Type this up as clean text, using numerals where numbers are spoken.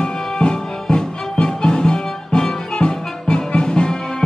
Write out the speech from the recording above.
(no speech)